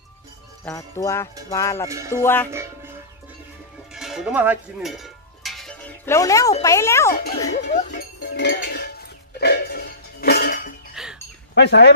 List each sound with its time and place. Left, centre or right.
0.7 s speech: centre
3.9 s cowbell: centre
6.6 s speech: centre
7.2 s speech: left
9.4 s dishes: left
11.0 s a sound: centre
11.5 s speech: left